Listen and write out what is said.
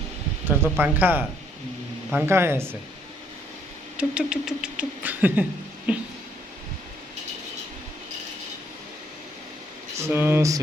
তোর তো পাংখা পাংখা হয়ে আছে। টুক টুক টুক টুক টুক টুক। So.